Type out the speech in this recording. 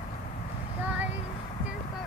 Guys, just go.